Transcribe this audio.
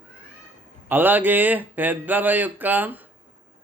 అలాగే పెద్దల యొక్క.